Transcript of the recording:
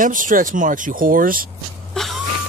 Stretch marks, you whores.